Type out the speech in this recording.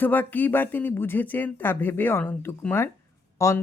অথবা কী বা তিনি বুঝেছেন তা ভেবে অনন্তকুমার।